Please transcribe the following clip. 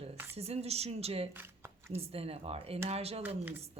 Sizin düşüncenizde ne var? Enerji alanınızda.